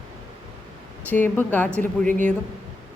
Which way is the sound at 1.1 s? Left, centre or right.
Centre.